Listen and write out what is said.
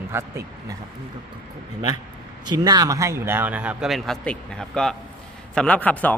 พลาสติกนะครับนี่ก็เห็นไหมชิ้นหน้ามาให้อยู่แล้วนะครับ ก็เป็นพลาสติกนะครับ ก็ สำหรับขับ 2